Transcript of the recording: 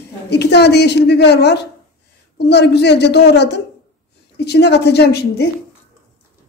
2 tane de yeşil biber var. Bunları güzelce doğradım. İçine katacağım şimdi.